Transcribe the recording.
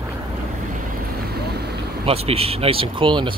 Must be nice and cool in the